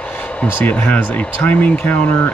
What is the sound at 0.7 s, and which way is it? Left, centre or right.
Speech, left.